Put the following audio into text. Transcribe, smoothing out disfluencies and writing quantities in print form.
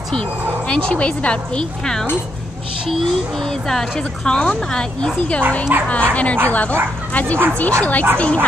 And she weighs about 8 pounds. She has a calm, easygoing energy level. As you can see, she likes being